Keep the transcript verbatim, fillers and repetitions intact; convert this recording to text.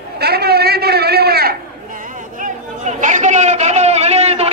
தர்மாவை இழுத்து வெளியே விடுங்க. கருத்தமாக தர்மாவை வெளியே இழுத்து.